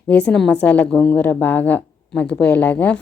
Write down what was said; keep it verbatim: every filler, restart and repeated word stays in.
వేసిన మసాలా గోంగూర బాగా మగ్గిపోయేలాగా.